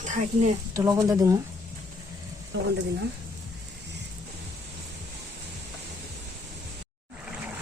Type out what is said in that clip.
থাক নে, একটু লবণ দিয়ে দিব, লবণ দিয়ে দিলাম।